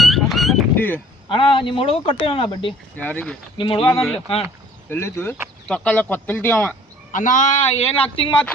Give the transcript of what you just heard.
ಬಡ್ಡಿ. ಅಣ್ಣ, ನಿಮ್ಮ ಹುಡುಗ ಕೊಟ್ಟೇನಣ್ಣ ಬಡ್ಡಿ. ಯಾರಿಗೆ? ನಿಮ್ಮ ಹುಡುಗ ಅದನ್ಲಿ, ಹಾಂ. ಎಲ್ಲಿದ್ದು? ತೊಕ್ಕಲ್ಲ ಕೊತ್ತಿಲ್ದಿ ಅವ. ಅಣ್ಣ, ಏನ್ ಆಕ್ಟಿಂಗ್ ಮಾತ್.